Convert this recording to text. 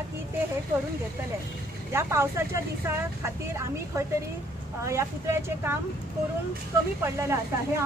की ते हे करून घेतले. ह्या पावसाच्या दिसा खातीर आमी खंय तरी ह्या पुतळ्याचें काम करून कमी पडलेलें आसा. हे.